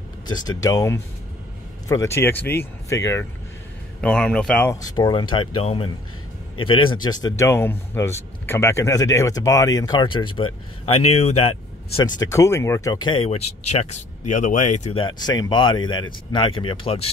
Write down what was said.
Just a dome for the TXV. Figure no harm, no foul, Sporlan type dome. And if it isn't just the dome, they'll just come back another day with the body and cartridge. But I knew that since the cooling worked okay, which checks the other way through that same body, that it's not gonna be a plug.